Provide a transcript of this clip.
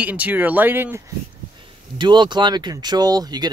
Interior lighting, dual climate control, you get